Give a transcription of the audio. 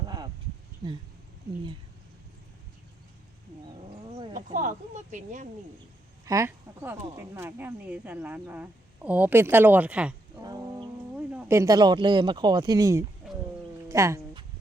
ลาบ เนี่ย โอ้ย มะขอคือมาเป็นย่ามนี่ ฮะ มาข้อคือเป็นหมากยามนี้สันหลานว่า อ๋อเป็นตลอดค่ะ โอ้ยเนาะ เป็นตลอดเลยมาขอที่นี่ เออ จ้ะ